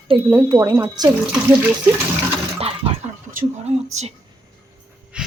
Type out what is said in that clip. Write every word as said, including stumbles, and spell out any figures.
তো এগুলো আমি পরে মারছি, এগুলো একটু বসি তারপর, কারণ প্রচুর গরম হচ্ছে।